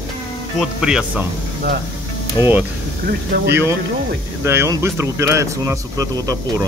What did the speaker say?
Под прессом. Да. Вот. Ключ довольно тяжелый. Да, и он быстро упирается у нас вот в эту вот опору.